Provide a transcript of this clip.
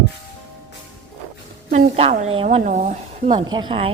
มันเก่าแล้วอะเนาะเหมือนคล้าย